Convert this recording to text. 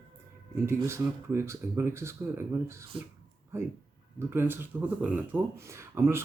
Integration of two x, একবার x square, একবার x square five, দুটো অ্যান্সার তো হতে পারে না। তো আমরা।